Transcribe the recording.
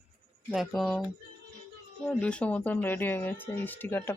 দেখো 200 মতন রেডি হয়ে গেছে। স্টিকারটা।